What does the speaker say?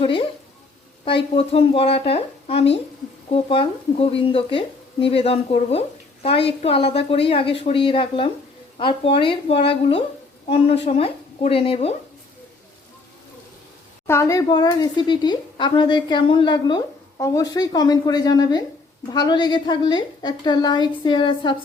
করে তাই প্রথম বড়াটা আমি গোপাল গোবিন্দকে নিবেদন করব, তাই একটু আলাদা করেই আগে সরিয়ে রাখলাম, আর পরের বড়াগুলো অন্য সময় করে নেব। তালের বড়ার রেসিপিটি আপনাদের কেমন লাগলো অবশ্যই কমেন্ট করে জানাবেন। ভালো লেগে থাকলে একটা লাইক, শেয়ার আর সাবস্ক্রাইব।